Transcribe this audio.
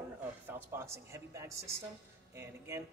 Of the Fouts Boxing Heavy Bag System. And again,